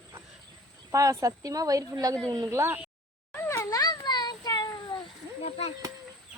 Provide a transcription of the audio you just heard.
பா, சத்தியமாக வயிறு ஃபுல்லாகுது உனக்குலாம்.